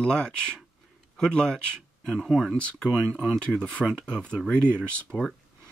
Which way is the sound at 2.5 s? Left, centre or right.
Left.